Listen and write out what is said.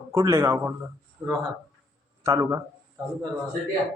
कुठले गाव कोणतं? रोहा. तालुका? तालुका रोहा.